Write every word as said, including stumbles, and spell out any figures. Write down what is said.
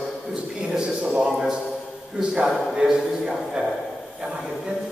whose penis is the longest, who's got this, who's got that. And I had been